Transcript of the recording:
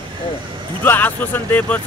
झुटो आश्वासन दिएपछि।